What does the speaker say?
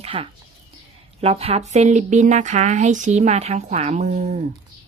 ค่ะ เราพับเส้นริบบิ้นนะคะ ให้ชี้มาทางขวามือ